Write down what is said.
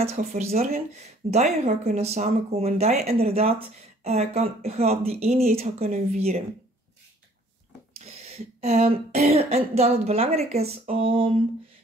Gaat voor zorgen dat je gaat kunnen samenkomen, dat je inderdaad gaat die eenheid gaat kunnen vieren. En dat het belangrijk is om